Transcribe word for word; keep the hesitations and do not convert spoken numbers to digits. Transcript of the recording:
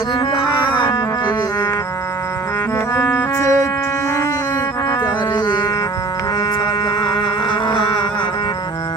নামকে মঞ্চে কি তারে মোছা যায়?